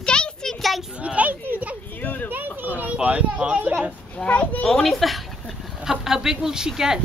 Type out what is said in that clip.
Daisy, Daisy, Daisy, Daisy. Beautiful. 5 pounds, I guess. Wow. Only 5. How big will she get?